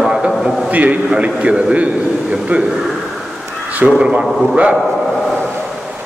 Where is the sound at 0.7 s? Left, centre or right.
Right.